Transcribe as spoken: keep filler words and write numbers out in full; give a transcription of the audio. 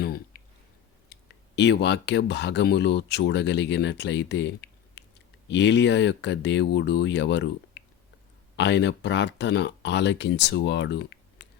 ఈ వాక్య భాగములో చూడగలిగినట్లయితే, ఏలియా యొక్క దేవుడు ఎవరు? ఆయన ప్రార్థన ఆలకించువాడు.